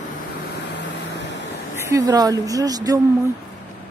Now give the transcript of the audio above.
Февраль уже ждем мы.